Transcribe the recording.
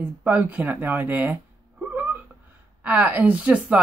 Is boking at the idea. And it's just like.